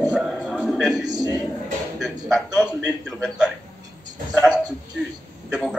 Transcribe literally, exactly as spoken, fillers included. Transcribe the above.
Superficie de quatorze mille kilomètres carrés. Sa structure démographique.